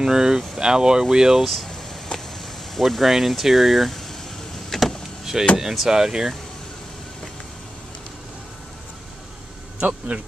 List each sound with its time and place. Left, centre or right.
0.0 s speech: centre
1.5 s speech: centre
4.6 s power windows: centre
5.2 s door: centre
5.6 s speech: centre
9.8 s speech: right